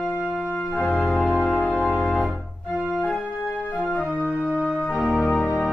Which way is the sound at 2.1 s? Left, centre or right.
Centre.